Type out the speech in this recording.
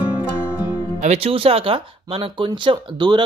అవి చూశాక మనం కొంచెం దూరం.